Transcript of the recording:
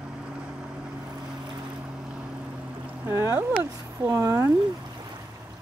That looks fun.